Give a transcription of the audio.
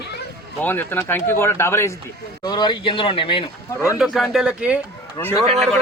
బాగుంది విత్తనం. కంకి కూడా డబల్ వేసిద్ది. చివరి వరకు గింజలు ఉన్నాయి మెయిన్. రెండు కంటెలకి రెండు కండ్లు.